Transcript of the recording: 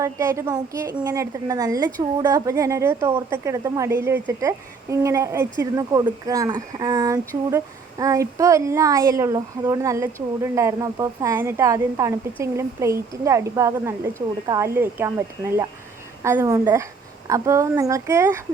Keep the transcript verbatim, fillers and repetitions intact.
കറക്റ്റായിട്ട് നോക്കി ഇങ്ങനെ എടുത്തിട്ടുണ്ട്. നല്ല ചൂട്. അപ്പോൾ ഞാനൊരു തോർത്തൊക്കെ എടുത്ത് മടിയിൽ വെച്ചിട്ട് ഇങ്ങനെ വെച്ചിരുന്ന് കൊടുക്കുകയാണ്. ചൂട് ഇപ്പോൾ എല്ലാം ആയല്ലോ, അതുകൊണ്ട് നല്ല ചൂടുണ്ടായിരുന്നു. അപ്പോൾ ഫാനിട്ട് ആദ്യം തണുപ്പിച്ചെങ്കിലും പ്ലേറ്റിന്റെ അടിഭാഗം നല്ല ചൂട്, കാലിൽ വെക്കാൻ പറ്റുന്നില്ല. അതുകൊണ്ട് അപ്പോൾ നിങ്ങൾക്ക്.